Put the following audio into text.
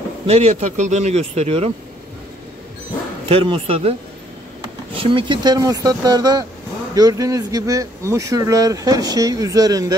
Nereye takıldığını gösteriyorum. Termostatı. Şimdiki termostatlarda gördüğünüz gibi muşürler, her şey üzerinde.